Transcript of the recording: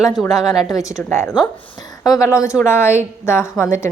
ചൂടാകാനായിട്ട് വെച്ചിട്ടുണ്ടായിരുന്നു. അപ്പോൾ വെള്ളം ഒന്ന് ചൂടായി ഇതാ വന്നിട്ടുണ്ട്.